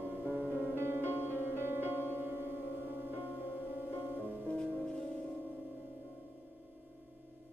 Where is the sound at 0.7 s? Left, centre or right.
Right.